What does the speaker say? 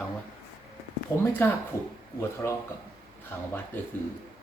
ว่า ผมไม่กล้าขุดกลัวทะเลาะกับทางวัดก็คือ